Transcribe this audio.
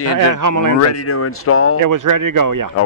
Hummel engines. Ready to install? It was ready to go, yeah.